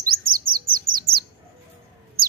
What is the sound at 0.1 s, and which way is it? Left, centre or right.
Bird, right.